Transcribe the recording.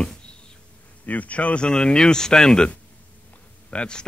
You've chosen a new standard. That